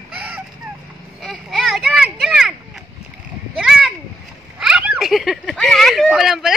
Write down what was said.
Ayo, jalan, jalan. Jalan. Aduh. Aduh. Pelan-pelan.